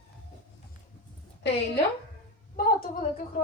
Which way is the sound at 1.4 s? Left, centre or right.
Left.